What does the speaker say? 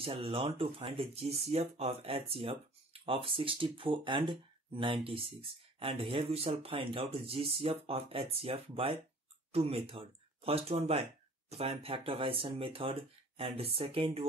Shall learn to find GCF of HCF of 64 and 96, and here we shall find out GCF of HCF by two methods. First one by prime factorization method and second